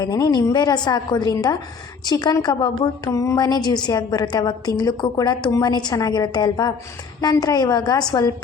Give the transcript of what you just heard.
ಇದ್ದೀನಿ. ನಿಂಬೆ ರಸ ಹಾಕೋದ್ರಿಂದ ಚಿಕನ್ ಕಬಾಬು ತುಂಬಾ ಜ್ಯೂಸಿಯಾಗಿ ಬರುತ್ತೆ. ಅವಾಗ ತಿನ್ನಲಿಕ್ಕೂ ಕೂಡ ತುಂಬಾ ಚೆನ್ನಾಗಿರುತ್ತೆ ಅಲ್ವಾ. ನಂತರ ಇವಾಗ ಸ್ವಲ್ಪ.